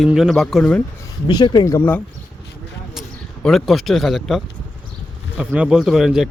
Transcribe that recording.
তিনজনে ভাগ করে নেবেন। বিশেষ একটা ইনকাম না, অনেক কষ্টের কাজ একটা। আপনারা বলতে পারেন যে।